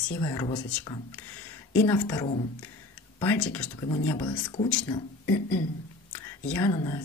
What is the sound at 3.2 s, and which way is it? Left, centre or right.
Speech, centre.